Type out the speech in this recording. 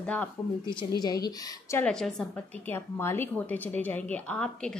आपको मिलती चली जाएगी। चल अचल संपत्ति के आप मालिक होते चले जाएंगे। आपके।